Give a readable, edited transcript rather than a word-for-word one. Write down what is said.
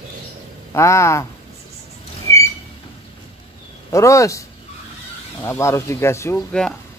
Nah. Terus. Kenapa harus digas juga?